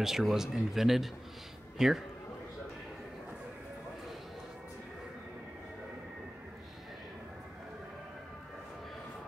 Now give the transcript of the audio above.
Register was invented here.